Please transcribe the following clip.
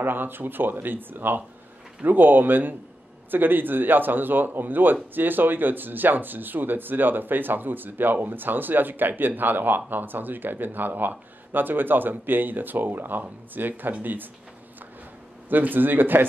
让它出错的例子哈。如果我们这个例子要尝试说，我们如果接收一个指向指数的资料的非常数指标，我们尝试要去改变它的话，啊，尝试去改变它的话，那就会造成编译的错误了啊。我们直接看例子，这个只是一个 test。